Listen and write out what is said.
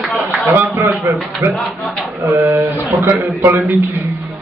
Ja mam prośbę, polemiki.